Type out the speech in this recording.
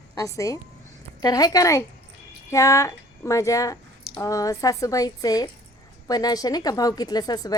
असे. तर आहे का नाही, ह्या माझ्या सासूबाईचे आहेत, पण अशा नाही का भावकीतल्या सासूबाई.